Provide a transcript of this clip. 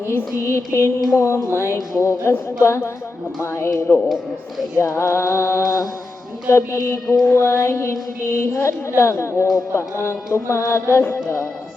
Isipin mo, may bukas pa na mayroong saya. Ang kabigo ay hindi hadlang upang tumakas ka.